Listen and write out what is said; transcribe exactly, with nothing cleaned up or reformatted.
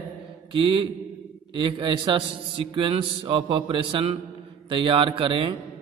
कि एक ऐसा sequence of operation तैयार करें।